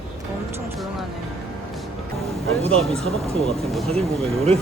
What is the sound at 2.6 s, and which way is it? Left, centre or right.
Speech, centre.